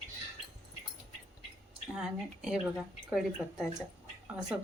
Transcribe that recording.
आणि हे बघा कढीपत्त्याच्या असं.